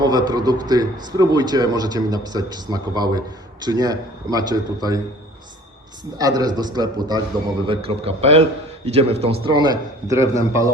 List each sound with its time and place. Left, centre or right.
0.0 s a man's voice: centre
6.1 s a man's voice: centre